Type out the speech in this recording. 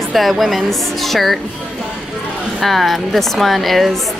The women's shirt. This one is